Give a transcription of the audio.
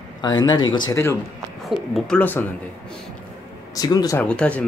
아, 옛날에 이거 제대로 못 불렀었는데 지금도 잘 못하지만.